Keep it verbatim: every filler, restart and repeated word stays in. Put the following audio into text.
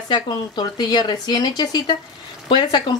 Sea con tortilla recién hechecita, puedes acompañar.